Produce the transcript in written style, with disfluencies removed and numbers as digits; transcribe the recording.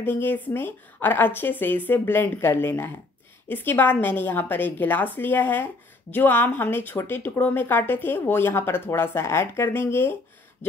देंगे इसमें और अच्छे से इसे ब्लेंड कर लेना है। इसके बाद मैंने यहाँ पर एक गिलास लिया है। जो आम हमने छोटे टुकड़ों में काटे थे वो यहाँ पर थोड़ा सा ऐड कर देंगे।